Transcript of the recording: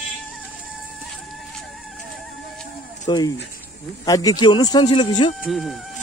তো এই আজকে কি অনুষ্ঠান ছিল কিছু?